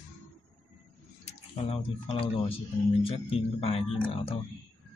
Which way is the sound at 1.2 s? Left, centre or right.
Left.